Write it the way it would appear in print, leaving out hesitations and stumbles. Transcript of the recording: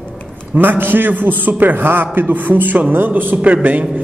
Nativo, super rápido, funcionando super bem.